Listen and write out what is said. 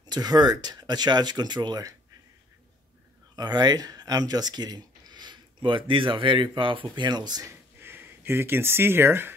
to hurt a charge controller. All right, I'm just kidding. But these are very powerful panels. If you can see here,